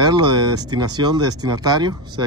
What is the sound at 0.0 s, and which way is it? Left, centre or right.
Speech, centre.